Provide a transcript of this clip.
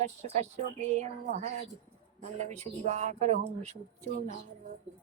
কাশ্যপেয় Mahadev নন্দবিশু দিবাকর হুম সূর্য Narayan.